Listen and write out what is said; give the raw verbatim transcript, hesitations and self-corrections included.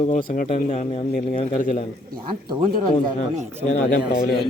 ಸಂಘಟನೆ ಏನು ಗರ್ಜಿಲ್ಲ. ಯಾನ್ ತಗೊಂಡಿರೋ. ಏನು ಅದೇನು ಪ್ರಾಬ್ಲಮ್.